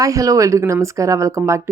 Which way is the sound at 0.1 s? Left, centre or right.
Right.